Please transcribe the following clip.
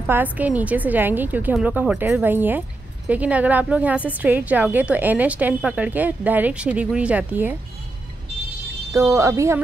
पास के नीचे से जाएंगे क्योंकि हम लोग का होटल वहीं है। लेकिन अगर आप लोग यहाँ से स्ट्रेट जाओगे तो NH 10 पकड़ के डायरेक्ट सिलीगुड़ी जाती है। तो अभी हम